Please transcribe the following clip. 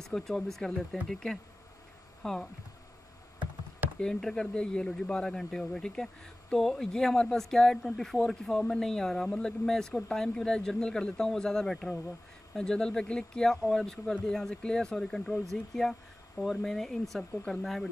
इसको 24 कर लेते हैं, ठीक है। हाँ, ये इंटर कर दिया, ये लो जी 12 घंटे हो गए, ठीक है। तो ये हमारे पास क्या है, 24 की फॉर्म में नहीं आ रहा, मतलब कि मैं इसको टाइम की बजाय जर्नल कर लेता हूँ, वो ज़्यादा बेटर होगा। मैं जर्नल पे क्लिक किया और अब इसको कर दिया यहाँ से clear, sorry control जी किया और मैंने इन सबको करना है।